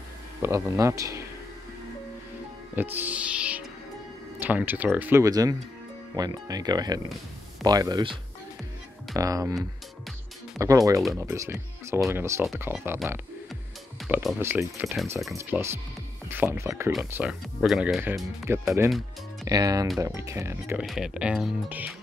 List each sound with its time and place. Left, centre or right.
0.4 s speech: centre
2.7 s speech: centre
10.6 s speech: centre
15.3 s speech: centre